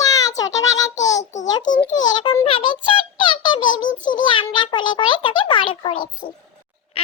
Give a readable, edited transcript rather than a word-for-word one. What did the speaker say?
ছোটবেলাতে তুইও কিন্তু এরকম ভাবে ছোট্ট একটা বেবি ছিলি, আমরা কোলে করে তোকে বড় করেছি।